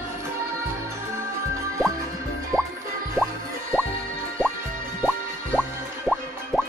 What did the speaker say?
(no speech)